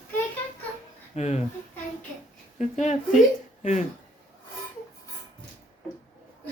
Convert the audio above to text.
เออ ก็ติดเออ.